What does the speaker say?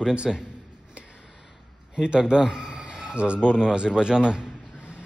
Конкуренции. И тогда за сборную Азербайджана.